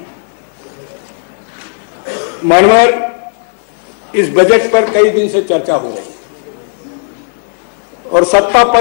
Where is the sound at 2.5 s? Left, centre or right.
Centre.